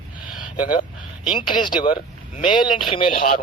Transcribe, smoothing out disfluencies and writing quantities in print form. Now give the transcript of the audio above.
Increased your male and female hormone.